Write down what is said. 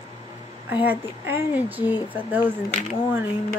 I had the energy for those in the morning, but